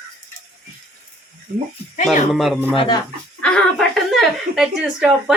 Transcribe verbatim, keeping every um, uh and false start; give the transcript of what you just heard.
മറന്നു മറന്നു മറന്നു. ആ, പെട്ടെന്ന് ടച്ച് സ്റ്റോപ്പ്.